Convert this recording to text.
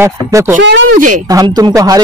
देखो छोड़ो मुझे। हम तुमको हर।